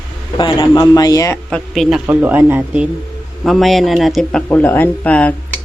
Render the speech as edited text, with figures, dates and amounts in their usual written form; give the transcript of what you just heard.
Para mamaya pag pinakuluan natin. Mamaya na natin pakuluan pag